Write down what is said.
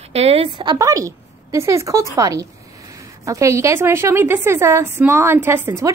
Is a body. This is Colt's body. Okay, you guys want to show me? This is a small intestines. What